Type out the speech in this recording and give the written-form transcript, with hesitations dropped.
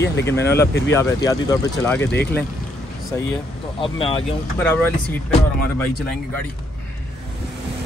है, लेकिन मैंने बोला फिर भी आप एहतियाती तौर पर चला के देख लें, सही है। तो अब मैं आ गया हूँ बराबर वाली सीट पे और हमारे भाई चलाएंगे गाड़ी।